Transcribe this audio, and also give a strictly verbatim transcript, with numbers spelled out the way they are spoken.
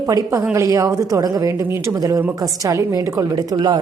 படிப்பகங்களையாவது தொடங்க வேண்டும் என்று முதல்வர் மு க ஸ்டாலின் வேண்டுகோள் விடுத்துள்ளார்.